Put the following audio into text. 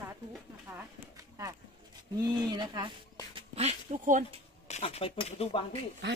าธุนะคะค่ะ นี่นะคะ ไปทุกคน อ่ะไปเปิดประตูบานพี่